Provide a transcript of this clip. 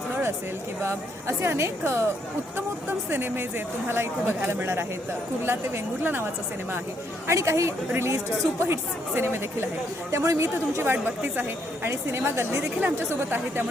असेल किंवा असे अनेक उत्तम उत्तम सिनेमे जे तुम्हाला इथे बघायला मिळणार आहेत. कुर्ला ते वेंगुर्ला नावाचा सिनेमा आहे आणि काही रिलीज सुपरहिट्स सिनेमे देखील आहेत. त्यामुळे मी तर तुमची वाट बघतेच आहे आणि सिनेमा गल्ली देखील आमच्यासोबत आहे, त्यामुळे.